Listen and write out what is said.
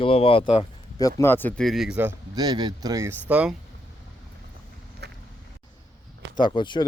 кВт, 15 рік за 9300. Так, от що.